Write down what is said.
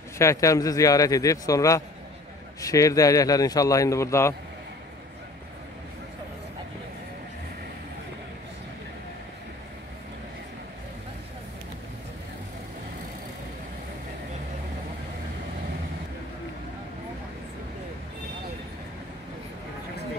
Şəhidlərimizi ziyarət edib, sonra şehir dəyəcəklər inşallah indi burada.